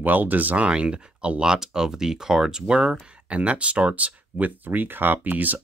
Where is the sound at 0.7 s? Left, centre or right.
Right.